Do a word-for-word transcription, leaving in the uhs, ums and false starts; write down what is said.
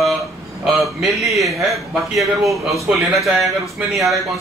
Mainly ये है। बाकी अगर वो उसको लेना चाहे, अगर उसमें नहीं आ रहा है।